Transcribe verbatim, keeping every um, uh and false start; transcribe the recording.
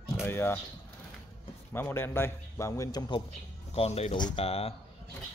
Rồi uh, mã model đây và nguyên trong thùng còn đầy đủ cả.